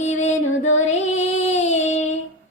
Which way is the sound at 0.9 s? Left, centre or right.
Left.